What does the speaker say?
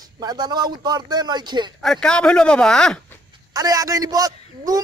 मैदानवा उतरते नइखे। अरे का भइलो बाबा? अरे आ गइनी बस 2।